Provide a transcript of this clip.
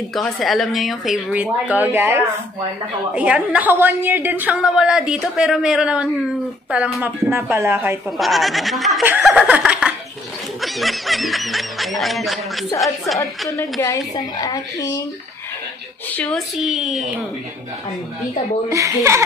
Ko kasi alam niyo yung favorite ko, guys. Ayan, naka 1 year din siyang nawala dito pero meron naman parang map na pala kahit papaano. Ayan, suot-suot ko na guys ang aking shoesing. Unbeatable.